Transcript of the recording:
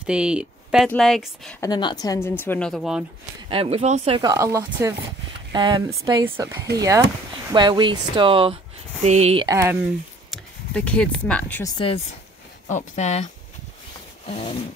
The bed legs, and then that turns into another one. We've also got a lot of space up here where we store the kids' mattresses up there.